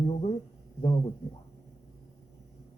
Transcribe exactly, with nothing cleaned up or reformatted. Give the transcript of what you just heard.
의혹을 주장하고 있습니다.